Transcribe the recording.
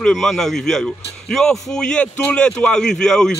Nan rivyè yo. Yo fouye tou le 3 rivyè yo.